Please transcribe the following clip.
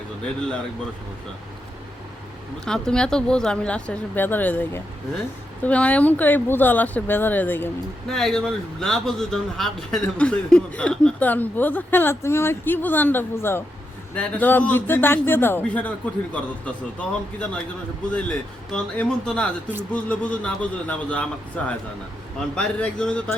একজন, এটা হলো আরেক বড় সমস্যা। আর তুমি এত বোঝো, আমি লাস্টে এসে বেজার হয়ে যাই গা। হ্যাঁ। তুমি আমার এমন করে বোঝাও, লাস্টে বেজার হয়ে যাই আমি। না, একজন মানুষ না বোঝে তখন হাত লাইনে বুঝাই দেবো না। তখন বোঝায় না, তুমি আমার কি বোঝানটা বোঝাও। না, এটা সহজ তোমার বৃত্তে দাগ দিয়ে জিনিস, তুমি দাও। বিষয়টা কঠিন করে ধরতেছো। তখন কি জানো, একজন মানুষ বুঝাইলে তখন এমন তো না যে তুমি বুঝলে বুঝো, না বুঝলে না বুঝো, আমার কিছু হয় যায় না। কারণ বাইরের একজন তো তাই।